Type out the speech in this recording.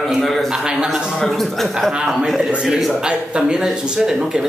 Las nalgas, ajá, y nada más. No me gusta. Ajá, o métele, sí. Ay, también sucede, ¿no? Que